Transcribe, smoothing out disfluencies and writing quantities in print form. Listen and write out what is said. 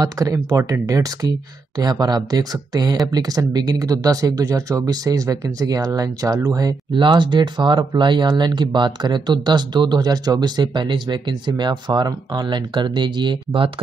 बात करें important dates की तो यहाँ पर आप देख सकते हैं एप्लीकेशन बिगिन की तो 10/1/2024 से इस वैकेंसी की ऑनलाइन चालू है। Last date for apply online की बात करें तो 10/2/2024 से पहले इस वैकेंसी में आप फॉर्म ऑनलाइन कर दीजिए। बात।